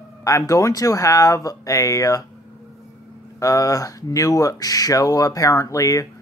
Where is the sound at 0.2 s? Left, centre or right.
Left.